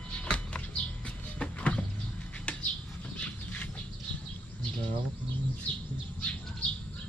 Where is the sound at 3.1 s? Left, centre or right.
Left.